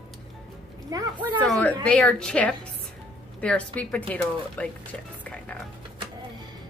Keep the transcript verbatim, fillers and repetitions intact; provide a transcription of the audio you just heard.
Not what I So they are chips. They are sweet potato like chips, kind of.